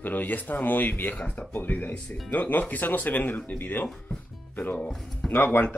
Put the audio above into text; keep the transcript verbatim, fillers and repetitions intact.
Pero ya está muy vieja, está podrida. Y se, no, no, quizás no se ve en el video, pero no aguanta.